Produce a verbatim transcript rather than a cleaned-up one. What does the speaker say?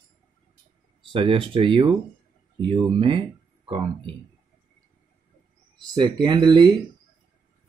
Suggest you you may come in. Secondly.